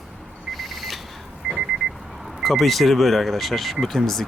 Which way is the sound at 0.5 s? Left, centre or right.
Centre.